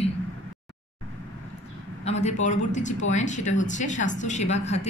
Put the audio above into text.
আমাদের পরবর্তী যে পয়েন্ট সেটা হচ্ছে স্বাস্থ্য সেবা খাতে।